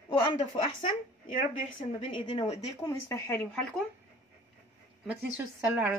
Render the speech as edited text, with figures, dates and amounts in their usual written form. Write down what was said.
وانضف وأحسن. يا رب يحسن ما بين ايدينا وايديكم ويصلح حالي وحالكم. ما تنسوش تصلوا على.